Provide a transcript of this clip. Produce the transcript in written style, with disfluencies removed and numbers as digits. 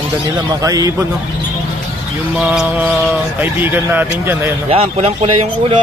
Ganda nila mga kaibon, no? Yung mga kaibigan natin dyan, ayan, no? Yan, pulang-pula yung ulo.